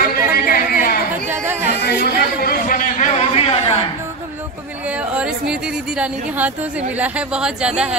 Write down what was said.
बहुत ज़्यादा हैप्पी है। हम लोग को मिल गया और स्मृति दीदी रानी के हाथों से मिला है, बहुत ज़्यादा।